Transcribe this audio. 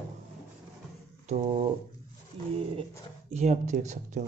तो ये आप देख सकते हो।